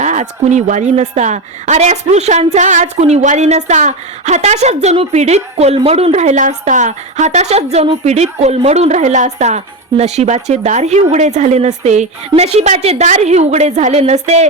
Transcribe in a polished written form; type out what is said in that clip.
आज कुणी वाली नसता. अरे अस्पृश्यांचा आज कुणी वाली नसता. हताशात जणू पीडित कोलमडून राहिला असता. हताशात जणू पीडित कोलमडून राहिला असता. नशिबाचे दारही उघडे झाले नसते. नशिबाचे दारही उघडे झाले नसते.